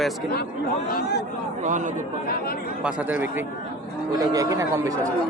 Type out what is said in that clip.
আজকে? 5,000 বিক্রি। ওইটা কি একই না কম বেশি আছে?